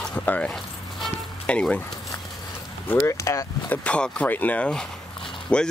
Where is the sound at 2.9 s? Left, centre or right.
Left.